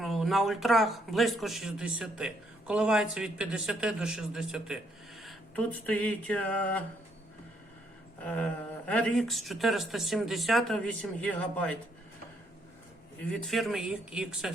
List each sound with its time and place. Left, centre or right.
0.0 s a man's voice: centre
5.2 s a sound: centre
8.2 s a man's voice: centre
13.3 s a man's voice: centre